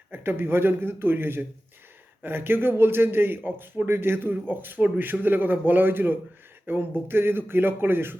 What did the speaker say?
একটা বিভাজন কিন্তু তৈরি হয়েছে। কেউ কেউ বলছেন যে এই অক্সফোর্ডের যেহেতু অক্সফোর্ড বিশ্ববিদ্যালয়ের কথা বলা হয়েছিল এবং বক্তৃতা যেহেতু কেলগ কলেজে,